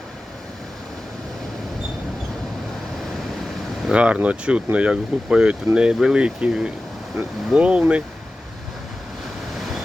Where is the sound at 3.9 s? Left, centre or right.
Centre.